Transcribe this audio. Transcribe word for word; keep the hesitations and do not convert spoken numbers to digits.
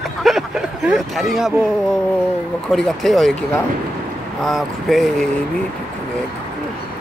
네, 다링하버 거리 같아요, 여기가. 아, 구베이비, 구베.